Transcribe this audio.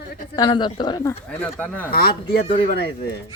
টানা ধরতে পারে না। হাত দিয়ে দড়ি বানাইছে।